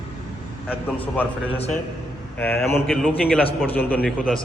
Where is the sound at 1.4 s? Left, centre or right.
Centre.